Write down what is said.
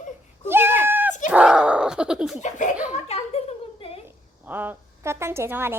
고기는 치킨 100원밖에 안 되는 건데. 어, 그렇다면 죄송하네.